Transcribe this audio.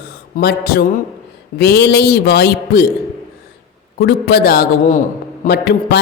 மற்றும் வேலை வாய்ப்பு கொடுப்பதாகவும் மற்றும்.